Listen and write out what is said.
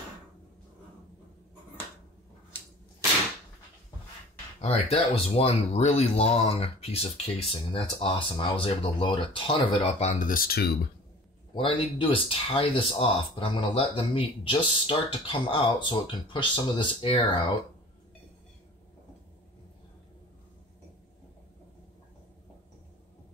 All right, that was one really long piece of casing, and that's awesome. I was able to load a ton of it up onto this tube. What I need to do is tie this off, but I'm going to let the meat just start to come out so it can push some of this air out.